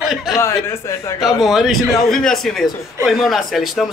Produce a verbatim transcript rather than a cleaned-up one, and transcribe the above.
Vai, deu certo agora. Tá bom, original, ao vivo é assim mesmo. Ô, irmão Nacélio, estamos